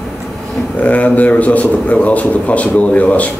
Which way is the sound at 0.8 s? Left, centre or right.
Left.